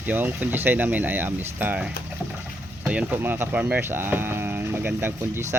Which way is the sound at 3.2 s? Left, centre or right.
Right.